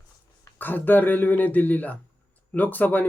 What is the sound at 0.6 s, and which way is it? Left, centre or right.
Speech, left.